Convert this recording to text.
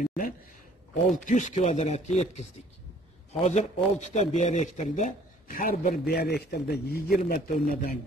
600 kvadratga yetkazdik. Hozir 6 ta bioreaktorda, har bir bioreaktorda 20 tonnadan.